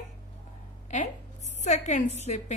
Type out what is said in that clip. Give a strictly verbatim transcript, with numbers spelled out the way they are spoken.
And second slipping.